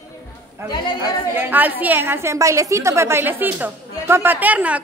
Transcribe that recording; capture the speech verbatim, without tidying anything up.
Al cien, al cien. Bailecito, pues, bailecito. Con Paterna.